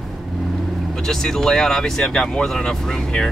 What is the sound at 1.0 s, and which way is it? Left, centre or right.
Speech, centre.